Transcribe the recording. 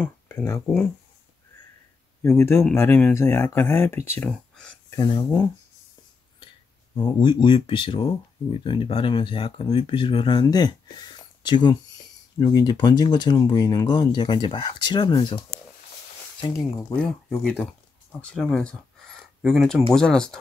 변하고, 여기도 마르면서 약간 하얀빛으로 변하고, 우윳빛으로, 여기도 이제 마르면서 약간 우윳빛으로 변하는데, 지금 여기 이제 번진 것처럼 보이는 건 제가 이제 막 칠하면서 생긴 거고요. 여기도 막 칠하면서, 여기는 좀 모자라서.